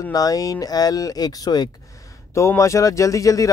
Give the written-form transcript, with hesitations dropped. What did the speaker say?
9L 101। तो माशाल्लाह जल्दी जल्दी।